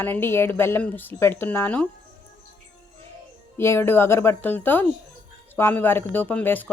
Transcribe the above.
7 బెల్లం పెడుతున్నాను. 7 అగరబత్తులతో స్వామివారికి ధూపం వేసుకో.